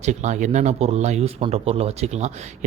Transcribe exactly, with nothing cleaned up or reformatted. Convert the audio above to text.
வச்சுக்கலாம், என்னென்ன பொருள்லாம் யூஸ் பண்ணுற பொருளை வச்சுக்கலாம்.